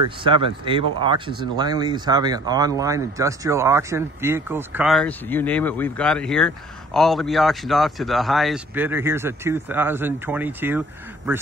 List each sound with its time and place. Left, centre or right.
0.2 s speech: centre